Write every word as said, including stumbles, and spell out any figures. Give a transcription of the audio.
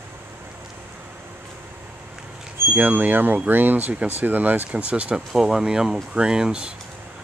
Again, the emerald greens, you can see the nice consistent pull on the emerald greens.